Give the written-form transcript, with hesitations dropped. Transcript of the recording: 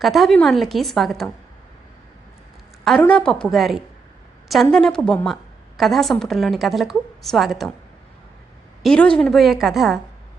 కథాభిమానులకి స్వాగతం. అరుణా పప్పు గారి చందనపు బొమ్మ కథా సంపుటంలోని కథలకు స్వాగతం. ఈరోజు వినబోయే కథ.